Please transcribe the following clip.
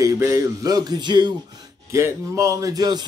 Baby, look at you, getting more than just